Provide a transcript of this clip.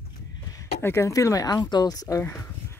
I can feel my ankles are